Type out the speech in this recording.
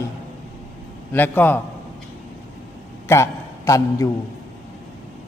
และก็ กตัญญู